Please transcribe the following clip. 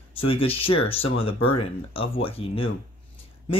so he could share some of the burden of what he knew.